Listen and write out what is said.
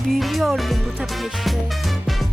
Büyülüyor bu Budapeşte.